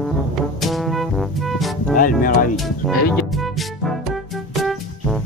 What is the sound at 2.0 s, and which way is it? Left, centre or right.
Speech, left.